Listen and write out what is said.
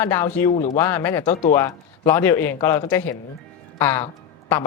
Downhill หรือว่าแม้แต่เจ้าตัวล้อเดียวเองก็เราก็จะเห็น ต่าง